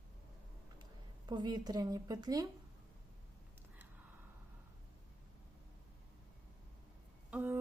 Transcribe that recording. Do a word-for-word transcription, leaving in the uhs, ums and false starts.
Повітряні петлі.